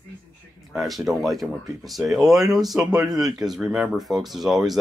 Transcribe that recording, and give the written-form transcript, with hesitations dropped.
I actually don't like it when people say, oh, I know somebody that, because remember, folks, there's always